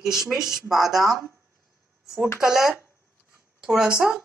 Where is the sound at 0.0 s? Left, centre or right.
Centre.